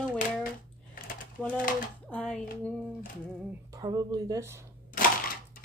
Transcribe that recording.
Wear one of probably this.